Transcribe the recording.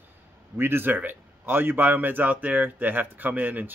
We deserve it. All you biomeds out there that have to come in and